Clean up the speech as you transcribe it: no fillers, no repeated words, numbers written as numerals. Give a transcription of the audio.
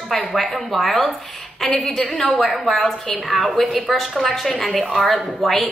By Wet n Wild. And if you didn't know, Wet n Wild came out with a brush collection and they are white.